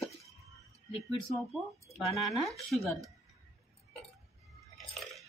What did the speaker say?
Liquid soap, banana, sugar.